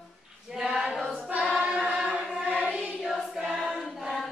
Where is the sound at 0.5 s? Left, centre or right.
Centre.